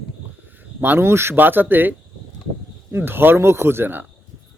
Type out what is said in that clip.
মানুষ বাঁচাতে ধর্ম খোঁজে না।